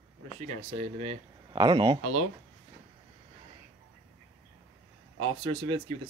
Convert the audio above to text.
What is she gonna say to me? I don't know. Hello? Officer Savitsky with the